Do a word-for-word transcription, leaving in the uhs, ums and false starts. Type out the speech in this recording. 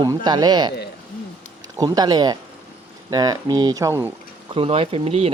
มตาแล่ ขุมตาแหล่ นะฮะมีช่องครูน้อยเฟมิลี่